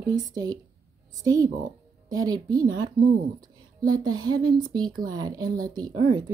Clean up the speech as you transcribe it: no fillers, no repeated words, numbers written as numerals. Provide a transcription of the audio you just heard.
Be stable, that it be not moved. Let the heavens be glad, and let the earth